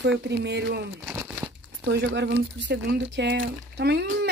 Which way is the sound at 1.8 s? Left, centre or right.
Right.